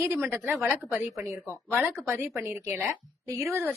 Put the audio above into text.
நீதிமன்றத்துல வழக்கு பதிவு பண்ணியிருக்கோம். வழக்கு பதிவு பண்ணிருக்கையில இந்த 20